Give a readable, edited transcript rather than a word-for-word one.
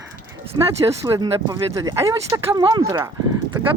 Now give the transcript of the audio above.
Znacie słynne powiedzenie, a ja być taka mądra. To